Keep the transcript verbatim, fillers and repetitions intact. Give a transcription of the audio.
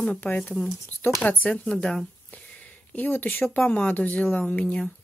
Поэтому стопроцентно да. И вот еще помаду взяла у меня.